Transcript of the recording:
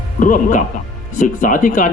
ร่วมกับศึกษาธิการ